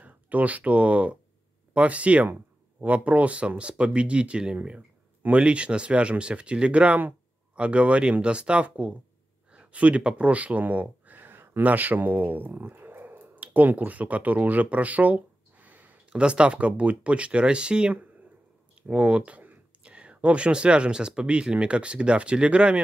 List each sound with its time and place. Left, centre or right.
0.0 s speech: right
7.0 s a sound: right
7.6 s speech: right
16.1 s speech: right